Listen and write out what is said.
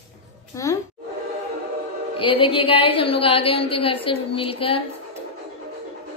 हाँ? ये देखिए गाइस, हम लोग आ गए उनके घर से मिलकर।